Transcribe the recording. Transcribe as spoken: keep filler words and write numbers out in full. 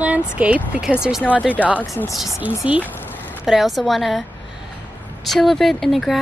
Landscape because there's no other dogs and it's just easy. But I also want to chill a bit in the grass.